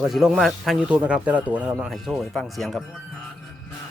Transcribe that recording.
ก็สิลงมาทาง YouTube นะครับแต่ละตัวนะครับเนาะให้โชว์ให้ฟังเสียงครับ